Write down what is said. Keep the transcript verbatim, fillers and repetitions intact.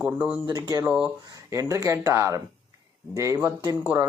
கொண்டு வந்திருக்கேளோ என்று கேட்டார். தெய்வத்தின் குரல்.